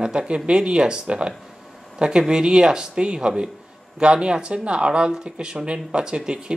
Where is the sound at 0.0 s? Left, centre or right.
Right.